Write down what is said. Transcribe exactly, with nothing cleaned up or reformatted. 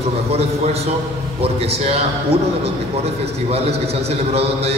Mejor esfuerzo porque sea uno de los mejores festivales que se han celebrado en Nayarit.